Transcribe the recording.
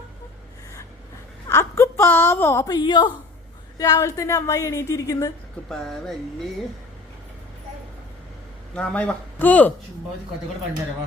അക്കു പാവോ. അപ്പൊ അയ്യോ, രാവിലെ തന്നെ അമ്മായി എണീറ്റിരിക്കുന്നു. പാവല്ലേ? അമ്മായി വാ. അക്കു. ചുമ്മാ ഒരു കഥകൾ പറഞ്ഞുതരാം. വാ.